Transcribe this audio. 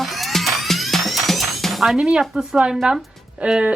Annemin yaptığı slime'dan.